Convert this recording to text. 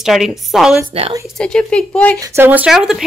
Starting solids now. He's such a big boy. So I'm gonna start with the